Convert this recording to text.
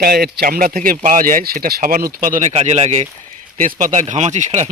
এর চামড়া থেকে পাওয়া যায়, সেটা সাবান উৎপাদনে কাজে লাগে। তেজপাতা ঘামাচি সারানো।